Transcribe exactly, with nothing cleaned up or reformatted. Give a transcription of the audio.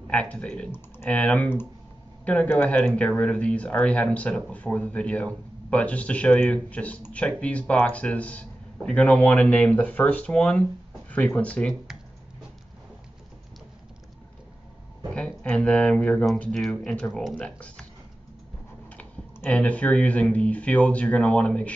activated. And I'm gonna go ahead and get rid of these. I already had them set up before the video, but just to show you, just check these boxes. You're gonna wanna name the first one frequency. Okay, and then we are going to do interval next. And if you're using the fields, you're gonna wanna make